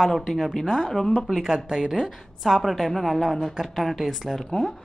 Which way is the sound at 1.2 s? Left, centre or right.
Centre.